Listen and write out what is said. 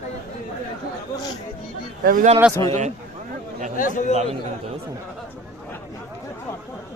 এ মিজান, একটা ছবি তুলুন। এখন যাবেন কিন্তু, বুঝছেন?